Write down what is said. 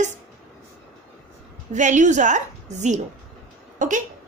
Values are 0. Okay.